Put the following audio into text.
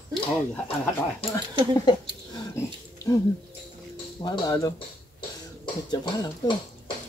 Thôi, ăn hết rồi. Quá trời luôn. Chụp hết luôn.